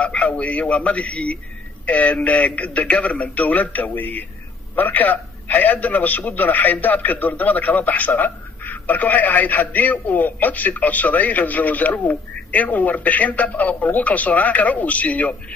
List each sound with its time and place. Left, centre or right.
0.0 s a man's voice: left